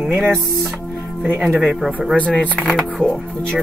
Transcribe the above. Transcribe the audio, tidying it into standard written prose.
Venus for the end of April. If it resonates with you, cool. It's your